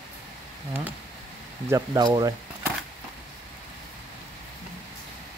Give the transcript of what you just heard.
Đó. Dập đầu rồi.